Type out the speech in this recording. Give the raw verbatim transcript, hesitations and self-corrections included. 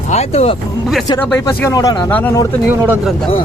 ಆಯ್ತು, ಸಿರಾ ಬೈಪಾಸ್ಗೆ ನೋಡೋಣ. ನಾನು ನೋಡ್ತೀನಿ, ನೀವು ನೋಡೋಂತ್ರಂತ.